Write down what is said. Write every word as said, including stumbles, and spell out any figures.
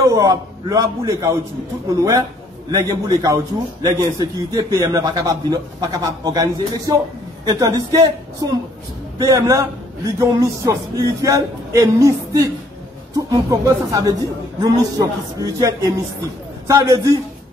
Lè w ap boule kawoutchou, tout moun wè, lè gen boule kawoutchou, lè gen ensekirite, P M la pa kapab vin, pa kapab òganize eleksyon. E tandiske son P M la, li gen yon misyon espirityèl e mistik. Tout moun konprann sa sa vle di, yon misyon ki espirityèl e mistik. Sa vle di.